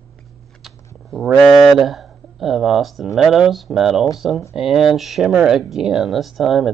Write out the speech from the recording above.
Red of Austin Meadows, Matt Olson, and Shimmer again. This time